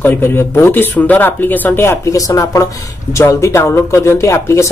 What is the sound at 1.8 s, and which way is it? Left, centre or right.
Speech, left.